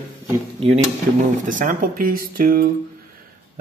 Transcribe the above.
You need to move the sample piece to